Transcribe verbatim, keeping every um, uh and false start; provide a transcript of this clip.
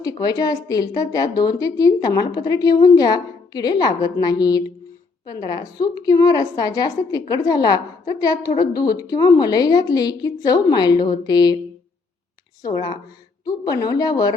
टिकवायचे असतील तर त्यात दोन ते तीन तमालपत्रे ठेवून द्या, किडे लागत नाहीत. पंधरा. सूप किंवा रस्सा जास्त तिखट झाला तर त्यात थोडं दूध किंवा मलई घातली की चव माइल्ड होते. सोळा. तूप बनवल्यावर.